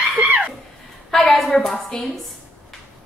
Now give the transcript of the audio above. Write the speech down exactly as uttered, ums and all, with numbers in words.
Hi guys, we're Boss Games.